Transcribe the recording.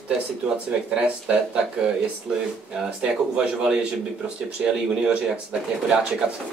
V té situaci, ve které jste, tak jestli jste jako uvažovali, že by prostě přijeli junioři, jak se tak jako dá čekat.